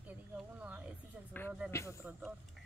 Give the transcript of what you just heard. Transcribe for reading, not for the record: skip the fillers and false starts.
Que diga uno, ese es el sudor de nosotros dos.